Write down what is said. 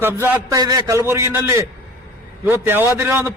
ಕಬ್ಜಾ ಆಗ್ತಾ ಇದೆ ಕಲಬುರಗಿನಲ್ಲಿ. ಇವತ್ತು ಯಾವಾದ್ರೆ ಒಂದು.